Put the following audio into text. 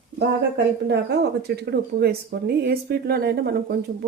బాగా కలిపినాక ఒక చిటికెడు ఉప్పు వేసుకోండి. ఏ స్వీట్లోనైనా మనం కొంచెం.